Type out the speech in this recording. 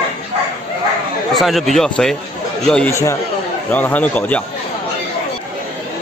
这三只比较肥，要1000，然后呢还能搞价。